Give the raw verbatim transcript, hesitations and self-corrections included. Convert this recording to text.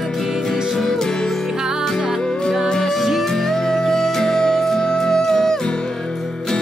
に白い肌悲しい。